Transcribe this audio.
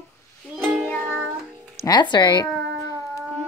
That's right.